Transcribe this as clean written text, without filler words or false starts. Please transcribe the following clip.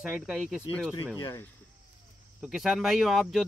का एक स्प्रे उसमें किया है। तो किसान भाइयों, आप जो